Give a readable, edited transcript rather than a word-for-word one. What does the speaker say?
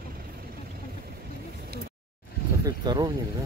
Какой-то коровник, да?